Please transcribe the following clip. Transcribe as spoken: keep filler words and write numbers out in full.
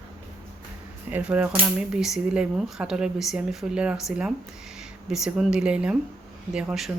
এরপরে এখন আমি বিচি দিলাইমু। খাটলের বিচি আমি ফুললে রাখছিলাম, বিচিগুন দিলাইলাম। দিয়ে এখন।